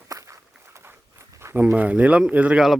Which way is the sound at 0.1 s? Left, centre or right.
Right.